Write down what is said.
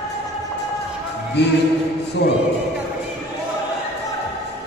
9:40.